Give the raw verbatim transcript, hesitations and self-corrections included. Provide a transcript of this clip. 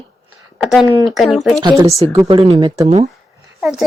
అతనిని కనిపెట్టి అతడు సిగ్గుపడు నిమిత్తము.